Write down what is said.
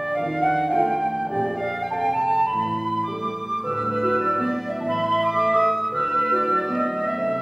(no speech)